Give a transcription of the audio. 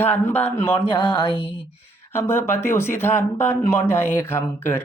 ฐานบ้านหมอนใหญ่ อำเภอป่าติ้วสีฐานบ้านหมอนใหญ่คำเกิด